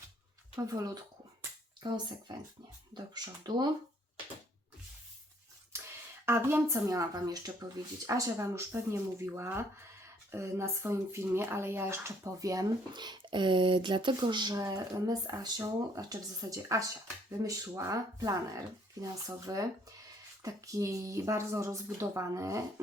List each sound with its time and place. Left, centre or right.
0.5 s speech: right
1.8 s speech: right
6.2 s speech: right
12.9 s speech: right
14.5 s speech: right